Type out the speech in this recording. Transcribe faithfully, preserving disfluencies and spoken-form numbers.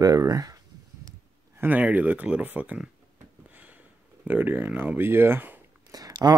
Whatever. And they already look a little fucking dirty right now, but yeah. I,